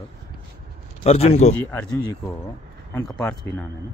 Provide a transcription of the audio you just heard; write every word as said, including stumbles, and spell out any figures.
अर्जुन को। जी, अर्जुन जी को, उनका पार्थ भी नाम है ना।